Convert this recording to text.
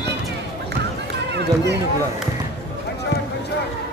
वो जल्दी ही निकला।